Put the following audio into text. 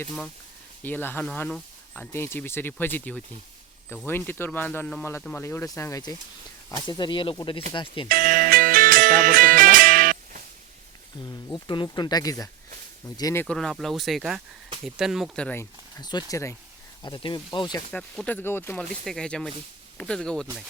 मग याला हाणू हाणू आणि त्यांची बी सरी फजिती होती. तर होईन ते तर बांधवांना मला तुम्हाला एवढंच सांगायचं आहे, असे जर येलो कुठं दिसत असतील तर ताबडतोब ह्याला उपटून उपटून टाकी जा, मग जेणेकरून आपला ऊस आहे का हे तणमुक्त राहील, स्वच्छ राहील. आता तुम्ही पाहू शकतात कुठंच गवत तुम्हाला दिसतंय का ह्याच्यामध्ये? कुठंच गवत नाही.